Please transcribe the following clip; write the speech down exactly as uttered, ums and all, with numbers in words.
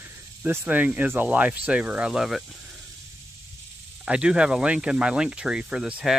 This thing is a lifesaver. I love it. I do have a link in my link tree for this hat.